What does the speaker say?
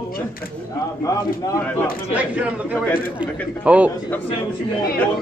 Oh.